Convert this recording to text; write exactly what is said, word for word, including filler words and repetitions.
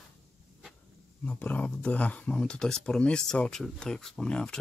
Naprawdę mamy tutaj sporo miejsca, oczywiście, tak jak wspomniałem wcześniej.